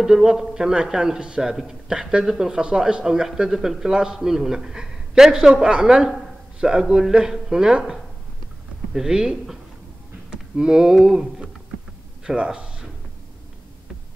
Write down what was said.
الوضع كما كان في السابق، تحتذف الخصائص أو يحتذف ال class من هنا. كيف سوف أعمل؟ سأقول له هنا remove class.